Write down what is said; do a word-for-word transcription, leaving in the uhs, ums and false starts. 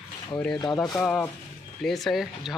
और ये दादा का प्लेस है जहाँ।